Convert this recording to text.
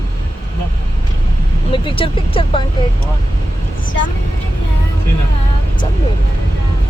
Nagpicture-picture pa ang cake mo. Sino? Sabi.